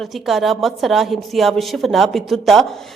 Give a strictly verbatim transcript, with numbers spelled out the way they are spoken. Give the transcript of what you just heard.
ಪ್ರತೀಕಾರ, ಮತ್ಸರ, ಹಿಂಸೆಯ ವಿಷಯವನ್ನ ಬಿತ್ತುತ್ತಾ.